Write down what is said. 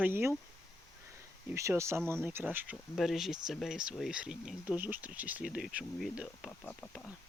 І всього самого найкращого. Бережіть себе і своїх рідних. До зустрічі в слідуючому відео. Па-па-па-па.